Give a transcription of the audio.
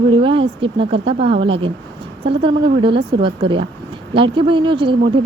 Video आहे skip न करता पाहावं लागेल. चला तर मग व्हिडिओला सुरुवात करूया. लाडकी बहीण योजनेत मोठे.